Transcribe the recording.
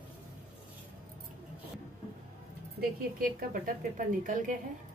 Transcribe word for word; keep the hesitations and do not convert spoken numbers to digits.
देखिए केक का butter paper निकल गया है।